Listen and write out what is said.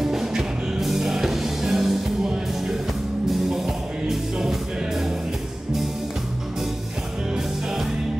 Kann es sein, dass du ein Stück vom Horizont verlierst? Kann es sein,